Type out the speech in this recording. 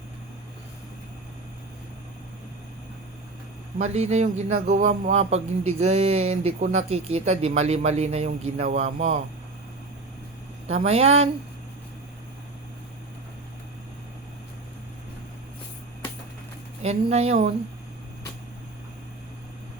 Mali na yung ginagawa mo ah. Pag hindi ko nakikita, di mali-mali na yung ginawa mo. Tama yan. N na yun.